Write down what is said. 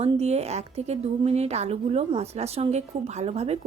দিয়ে 1 থেকে 2 মিনিট আলুগুলো মশলার সঙ্গে খুব ভালোভাবে।